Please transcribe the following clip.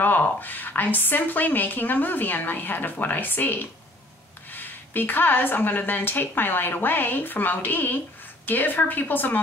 All. I'm simply making a movie in my head of what I see. Because I'm going to then take my light away from OD, give her pupils a moment.